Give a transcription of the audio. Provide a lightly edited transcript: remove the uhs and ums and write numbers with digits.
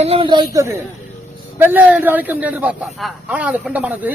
என்னவென்று அழைத்தது? பெண்ணே என்று அழைக்கும் என்று பார்த்தான். ஆனால் அந்த பிண்டமானது.